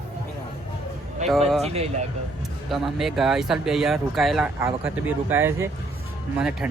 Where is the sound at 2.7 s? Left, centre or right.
Centre.